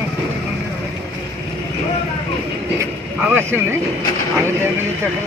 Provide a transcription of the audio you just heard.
ଆଉ ଆସିବନି, ଆଉ।